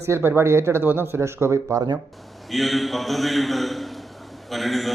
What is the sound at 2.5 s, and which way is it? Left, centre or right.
A man's voice, centre.